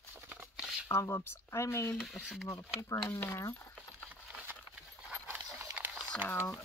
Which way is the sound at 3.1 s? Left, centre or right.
Left.